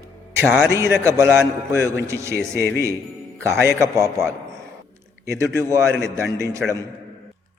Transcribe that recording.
శారీరక బలాన్ని ఉపయోగించి చేసేవి కాయక పాపాలు. ఎదుటివారిని దండించడం.